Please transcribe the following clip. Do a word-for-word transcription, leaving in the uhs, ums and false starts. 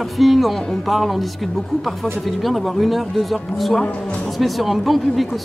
Surfing, on, on parle, on discute beaucoup. Parfois, ça fait du bien d'avoir une heure, deux heures pour soi. On se met sur un banc public au